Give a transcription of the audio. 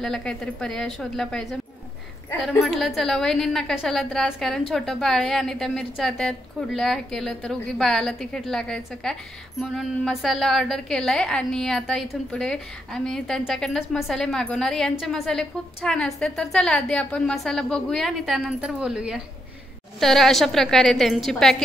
आपल्याला काहीतरी पर्याय शोधला पाहिजे. तर म्हटलं चला वहिनींना कशाला त्रास, कारण छोटं बाळ आहे आणि त्या मिरच्या त्यात खुडल्या केलं तर उगी बाळाला तिखट लागायचं काय, म्हणून मसाला ऑर्डर केला आहे. आणि आता इथून पुढे आम्ही त्यांच्याकडनंच मसाले मागवणार. यांचे मसाले खूप छान असते. तर चला आधी आपण मसाला बघूया आणि त्यानंतर बोलूया. तर अशा प्रकारे त्यांची पॅकिंग.